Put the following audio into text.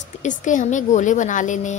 इसके हमें गोले बना लेने हैं।